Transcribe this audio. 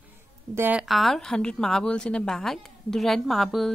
There are 100 marbles in a bag. The red marble